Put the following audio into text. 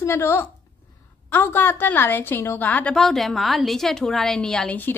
မြတ်တို့အောက်ကတက်လာတဲ့ချိန်တော့ကတပေါက်တည်းမှာလေးချက်ထိုးထားတဲ့နေရာလေးရှိ။